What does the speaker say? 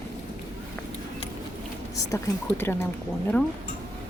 З таким хутряним коміром.